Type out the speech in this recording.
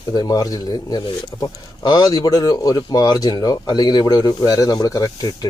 ഇത് മാർജിനിൽ ഞാൻ അപ്പോൾ ആദ്യം ഇവിടെ ഒരു മാർജിനിലോ അല്ലെങ്കിൽ ഇവിടെ ഒരു വര നമ്മൾ കറക്റ്റ് ഇട്ടിട്ട്.